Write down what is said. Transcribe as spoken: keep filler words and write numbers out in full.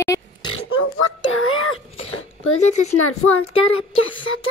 What the hell? But this is not for that.